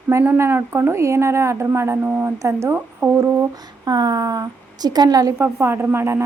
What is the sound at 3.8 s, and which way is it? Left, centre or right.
A woman's voice, right.